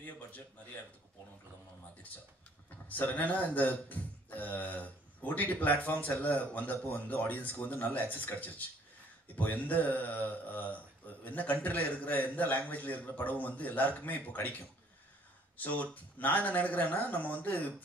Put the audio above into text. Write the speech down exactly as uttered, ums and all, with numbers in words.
பெரிய பட்ஜெட் நிறைய இடத்துக்கு போகணுன்றத மாத்திருச்சா? சார், என்னன்னா இந்த ஓடிடி பிளாட்ஃபார்ம்ஸ் எல்லாம் வந்தப்போ வந்து ஆடியன்ஸ்க்கு வந்து நல்ல ஆக்சஸ் கிடச்சிருச்சு. இப்போ எந்த அஹ், என்ன கண்ட்ரியில் இருக்கிற, எந்த லாங்குவேஜில் இருக்கிற படமும் வந்து எல்லாருக்குமே இப்போ கிடைக்கும். ஸோ நான் என்ன நினைக்கிறேன்னா, நம்ம வந்து.